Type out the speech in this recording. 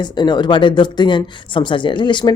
ഒരുപാട് എതിർത്ത് ഞാൻ സംസാരിച്ചു. ലക്ഷ്മി.